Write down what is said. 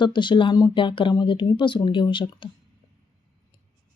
तसे लहान मोठ्या आकारामध्ये तुम्ही पसरून घेऊ शकता.